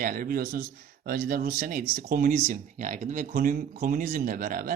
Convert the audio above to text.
Değerleri biliyorsunuz, önceden Rusya neydi? İşte komünizm yaygındı ve komünizmle beraber.